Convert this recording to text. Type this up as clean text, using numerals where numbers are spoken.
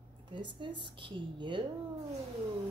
This is cute.